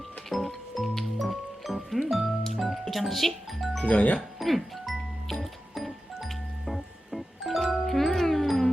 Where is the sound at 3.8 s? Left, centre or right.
Left.